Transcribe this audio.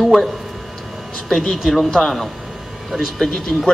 Due spediti lontano, rispediti in quel